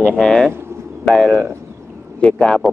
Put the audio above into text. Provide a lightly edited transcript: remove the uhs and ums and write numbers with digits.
ញ្ហាដែលជាការ